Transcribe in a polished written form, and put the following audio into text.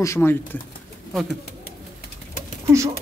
Hoşuma gitti. Bakın. Kuş.